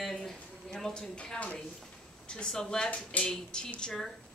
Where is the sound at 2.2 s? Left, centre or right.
Centre.